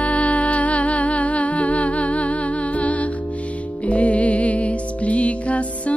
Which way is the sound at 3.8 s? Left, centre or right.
Left.